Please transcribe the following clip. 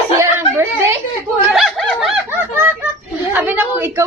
Siya ang birthday? Abi na kung ikaw.